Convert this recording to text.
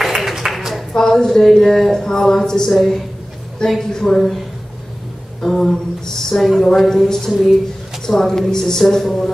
Father's Day, Dad, I'd like to say thank you for saying the right things to me so I can be successful when